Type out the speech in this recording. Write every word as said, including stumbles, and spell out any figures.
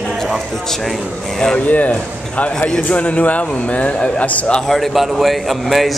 It was off the chain, man. Hell yeah. How, how you enjoying the new album, man? I, I, I heard it, by the way. Amazing.